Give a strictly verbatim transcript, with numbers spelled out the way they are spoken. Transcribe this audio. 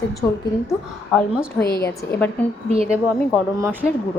ঝোল কিন্তু অলমোস্ট হয়ে গেছে। এবার কিন্তু দিয়ে দেবো আমি গরম মশলার গুঁড়ো।